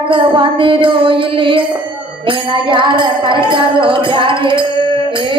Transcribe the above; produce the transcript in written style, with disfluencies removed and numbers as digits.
ಬಂದಿದೋ ಇಲ್ಲಿ, ನಿನಗ್ಯಾರ ಕರೆಸ್ಯಾರೋ ಬ್ಯಾನಿ? ಏ.